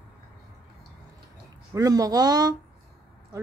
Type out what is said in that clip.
얼른 먹어.